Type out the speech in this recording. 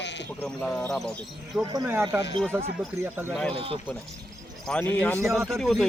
उपक्रम राबवतात. सोपं नाही 8-8 दिवस अशी बकरी एका जागेवर. नाही नाही, सोपं नाही. आणि अन्नदान किती होतं?